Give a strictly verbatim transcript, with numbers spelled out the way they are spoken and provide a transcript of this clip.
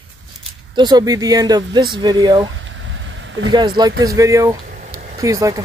This will be the end of this video. If you guys like this video, please like and